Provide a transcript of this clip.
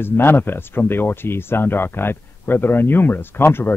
Is manifest from the RTE Sound Archive, where there are numerous controversial.